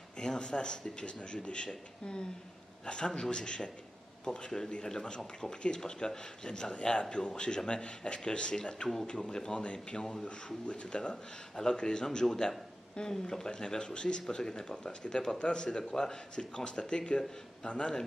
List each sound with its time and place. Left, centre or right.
0.2 s speech: left